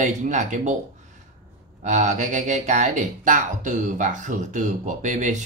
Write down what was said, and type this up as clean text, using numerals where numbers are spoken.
Đây chính là cái bộ cái để tạo từ và khử từ của PB.